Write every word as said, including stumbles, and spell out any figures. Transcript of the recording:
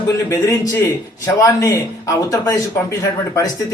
బెదిరించి శవాన్ని ఆ ఉత్తరప్రదేశ్ పంపించినటువంటి పరిస్థితి.